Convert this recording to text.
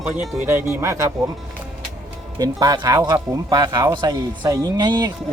พ่อใหญ่ตุ๋ยได้นี่มาครับผม เป็นปลาขาวครับผมปลาขาวใส่ยังไง